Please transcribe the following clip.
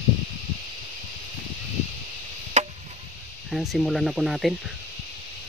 Ayan, simulan na po natin.